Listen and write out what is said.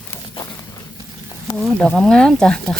โอ้ดอกงามๆจ้ะ